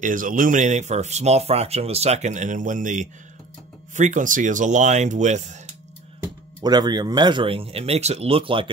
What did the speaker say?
is illuminating for a small fraction of a second, and then when the frequency is aligned with whatever you're measuring, it makes it look like